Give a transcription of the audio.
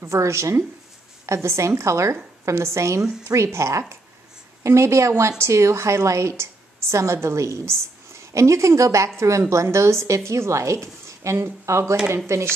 version of the same color from the same 3-pack. And maybe I want to highlight some of the leaves. And you can go back through and blend those if you like. And I'll go ahead and finish.